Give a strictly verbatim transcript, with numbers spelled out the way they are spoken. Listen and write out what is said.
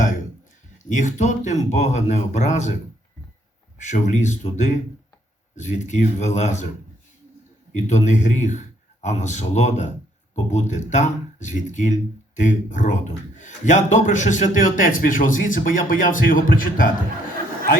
Ніхто тим Бога не образив, що вліз туди, звідки вилазив. І то не гріх, а насолода побути там, звідкіль ти родом. Як добре, що святий отець пішов звідси, бо я боявся його прочитати. А